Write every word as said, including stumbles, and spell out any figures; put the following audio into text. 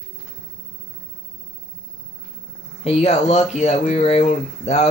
Hey, you got lucky that we were able to, that I